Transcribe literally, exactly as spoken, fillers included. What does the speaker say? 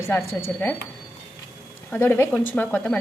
அரைச்சி வச்சுருக்கேன். அதோடவே கொஞ்சமாக கொத்தமல்லி.